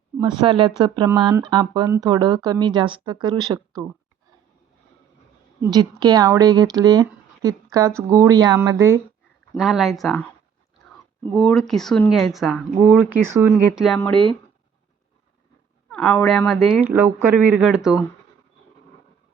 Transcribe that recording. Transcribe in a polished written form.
मसाल्याचं प्रमाण आपण थोडं कमी जास्त करू शकतो. जितके आवळे घेतले तितकाच गूळ यामध्ये घालायचा. गूळ किसून घ्यायचा. गूळ किसून घेतल्यामुळे आवळ्यामध्ये लवकर विरघळतो.